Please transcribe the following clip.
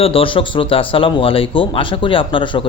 দর্শক শ্রোতা, আসসালামু আলাইকুম। আশা করি আপনারা সকলে।